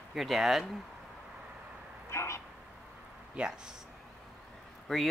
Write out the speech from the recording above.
You're dead? Yes. Were you